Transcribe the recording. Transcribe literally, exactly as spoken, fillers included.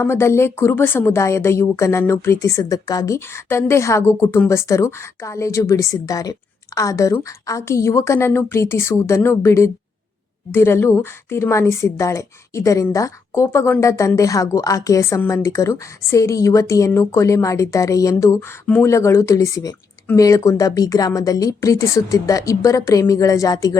ಗ್ರಾಮದಲ್ಲೇ ಕುರುಬ ಸಮುದಾಯದ ಯುವಕನನ್ನು ಪ್ರೀತಿಸಿದ್ದಕ್ಕಾಗಿ ತಂದೆ ಹಾಗೂ ಕುಟುಂಬಸ್ಥರು ಕಾಲೇಜು ಬಿಡಿಸಿದ್ದಾರೆ. ಆದರೂ ಆಕೆ ಯುವಕನನ್ನು ಪ್ರೀತಿಸುವುದನ್ನು ಬಿಡದಿರಲು ತೀರ್ಮಾನಿಸಿದ್ದಾಳೆ. ಇದರಿಂದ ಕೋಪಗೊಂಡ ತಂದೆ ಹಾಗೂ ಆಕೆಯ ಸಂಬಂಧಿಕರು ಸೇರಿ ಯುವತಿಯನ್ನು ಕೊಲೆ ಮಾಡಿದ್ದಾರೆ ಎಂದು ಮೂಲಗಳು ತಿಳಿಸಿವೆ. ಮೇಳಕುಂದಾ ಬಿ ಗ್ರಾಮದಲ್ಲಿ ಪ್ರೀತಿಸುತ್ತಿದ್ದ ಇಬ್ಬರು ಪ್ರೇಮಿಗಳ ಜಾತಿಗಳ.